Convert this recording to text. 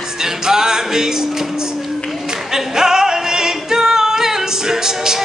Stand by me. And darling, darling, stand.